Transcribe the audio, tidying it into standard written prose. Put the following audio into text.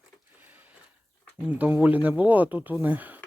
Їм там волі не було, а тут вони.